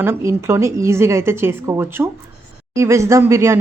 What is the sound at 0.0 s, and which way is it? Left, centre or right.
Speech, centre.